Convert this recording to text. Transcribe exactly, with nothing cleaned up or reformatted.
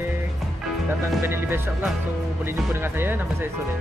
Datang Benelli Best Shop lah. So boleh jumpa dengan saya, nama saya Soleh.